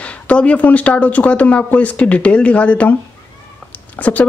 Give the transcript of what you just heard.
तो अब ये फ़ोन स्टार्ट हो चुका है, तो मैं आपको इसकी डिटेल दिखा देता हूँ। सबसे